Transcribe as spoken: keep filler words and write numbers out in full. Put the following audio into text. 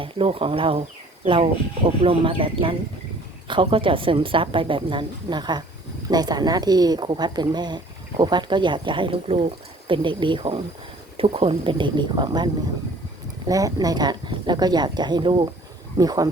ลูกของเราเราอบรมมาแบบนั้น เขาก็จะซึมซับไปแบบนั้นนะคะ ในฐานะที่ครูพัฒน์เป็นแม่ครูพัฒน์ก็อยากจะให้ลูกๆเป็นเด็กดีของทุกคนเป็นเด็กดีของบ้านเมือง และในฐานะแล้วก็อยากจะให้ลูกมีความ